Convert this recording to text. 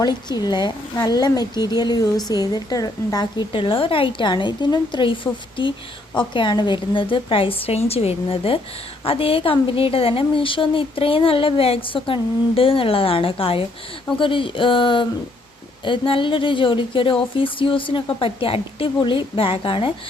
ക്വാളിറ്റിയുള്ള നല്ല material use ചെയ്തിട്ട് ഉണ്ടാക്കിയിട്ടുള്ള ഒരു ഐറ്റമാണ്. ഇതിനും 350 ഒക്കെയാണ് വരുന്നത്, പ്രൈസ് റേഞ്ച് വരുന്നത്. അതേ കമ്പനിയുടെ തന്നെ മീഷോന്ന് ഇത്രയും നല്ല ബാഗ്സൊക്കെ ഉണ്ട് എന്നുള്ളതാണ് കാര്യം. നമുക്കൊരു നല്ലൊരു ജോലിക്ക് ഒരു ഓഫീസ് യൂസിനൊക്കെ പറ്റിയ അടിപൊളി ബാഗാണ്.